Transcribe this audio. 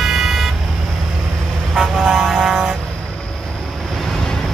(no speech)